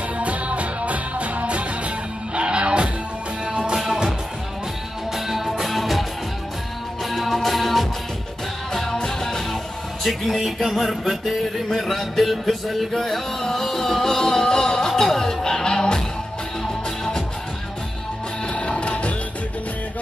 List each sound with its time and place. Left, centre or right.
0.2 s music: right
2.3 s music: right
3.4 s music: right
3.7 s music: centre
5.1 s music: centre
9.2 s music: centre
15.6 s music: left
18.5 s music: left